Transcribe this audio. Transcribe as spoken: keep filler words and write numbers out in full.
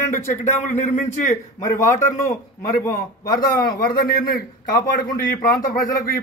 Check డ్యాములు నిర్మించి మరి వాటర్ను మరి వరద వరద నీరుని కాపాడుకుంటూ ఈ ప్రాంత ప్రజలకు ఈ.